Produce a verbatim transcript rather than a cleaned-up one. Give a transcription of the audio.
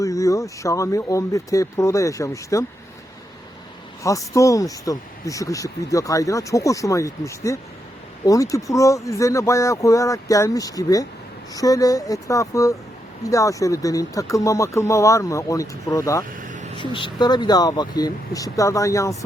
Duyguyu Xiaomi on bir T Pro'da yaşamıştım. Hasta olmuştum düşük ışık video kaydına. Çok hoşuma gitmişti. on iki Pro üzerine bayağı koyarak gelmiş gibi. Şöyle etrafı bir daha şöyle döneyim. Takılma makılma var mı on iki Pro'da? Şu ışıklara bir daha bakayım. Işıklardan yansıma.